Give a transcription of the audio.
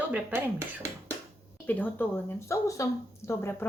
Добре перемішую. Підготовленим соусом добре.